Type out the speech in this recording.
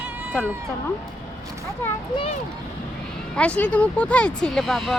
চলো চলো। আসলে তুমি কোথায় ছিলে বাবা?